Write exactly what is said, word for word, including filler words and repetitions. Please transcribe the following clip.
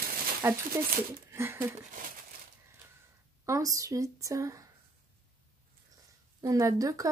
À tout essayer. Ensuite, on a deux codes.